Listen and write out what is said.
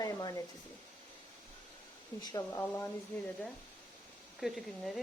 Emanetiz. İnşallah Allah'ın izniyle de kötü günleri.